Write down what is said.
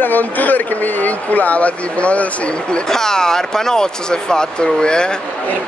Aveva un tutor che mi inculava, tipo, una cosa simile. Ah, Arpanozzo si è fatto lui, eh.